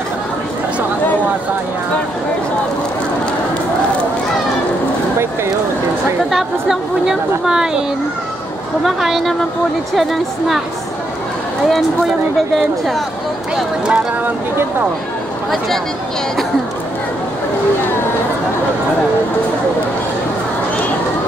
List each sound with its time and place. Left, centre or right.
6.3 s speech: centre
8.8 s speech: centre
11.7 s speech: centre